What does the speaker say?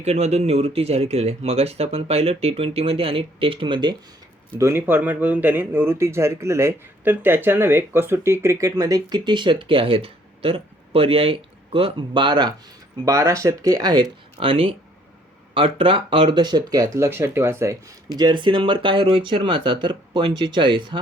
क्रिकेटमधून निवृत्ती जाहीर केलेली आहे. मगाशीच आपण पाहिलं, T20मध्ये आणि टेस्टमध्ये दोन्ही फॉर्मॅटमधून त्यांनी निवृत्ती जाहीर केलेलं आहे. तर त्याच्या नव्हे कसोटी क्रिकेटमध्ये किती शतके आहेत? तर पर्याय क 12, 12 शतके आहेत आणि 18 अर्धशतके आहेत, लक्षात ठेवायचं आहे. जर्सी नंबर काय आहे रोहित शर्माचा? तर 45 हा.